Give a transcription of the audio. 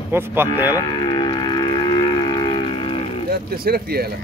Quantos partos dela? É a terceira cria ela.